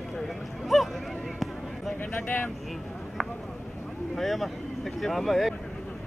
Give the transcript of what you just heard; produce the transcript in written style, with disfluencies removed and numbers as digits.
Second attempt.